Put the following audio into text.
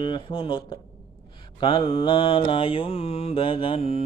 الحنط. كلا لينبذن.